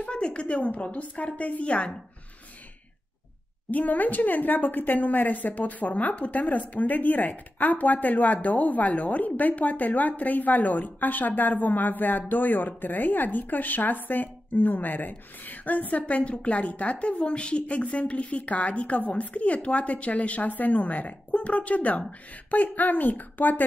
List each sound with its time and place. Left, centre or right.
0.0 s a woman's voice: left
3.7 s a woman's voice: left
21.3 s a woman's voice: left